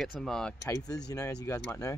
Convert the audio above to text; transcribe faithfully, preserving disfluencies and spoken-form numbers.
Get some uh, capers, you know, as you guys might know.